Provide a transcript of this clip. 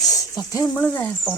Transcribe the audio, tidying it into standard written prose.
സത്യം നമ്മള്.